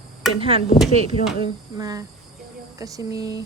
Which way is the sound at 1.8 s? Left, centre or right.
Centre.